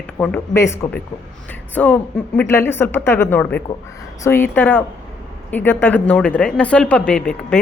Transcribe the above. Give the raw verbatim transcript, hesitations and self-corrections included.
ಇಟ್ಕೊಂಡು ಬೇಯಿಸ್ಕೋಬೇಕು. ಸೊ ಮಿಡ್ಲಲ್ಲಿ ಸ್ವಲ್ಪ ತೆಗೆದು ನೋಡಬೇಕು. ಸೊ ಈ ಥರ ಈಗ ತೆಗೆದು ನೋಡಿದರೆ ಇನ್ನು ಸ್ವಲ್ಪ ಬೇಯಬೇಕು.